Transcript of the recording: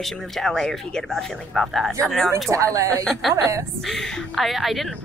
I should move to LA or if you get a bad feeling about that. I don't know, I'm You're moving to torn. LA, you promised. I didn't.